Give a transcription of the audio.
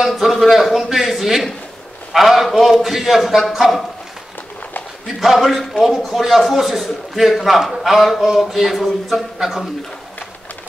전우들의 홈페이지인 rokf.com, Republic of Korea Forces Vietnam rokf.com입니다.